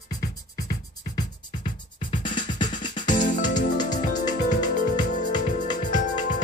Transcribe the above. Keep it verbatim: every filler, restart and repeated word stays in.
(no speech)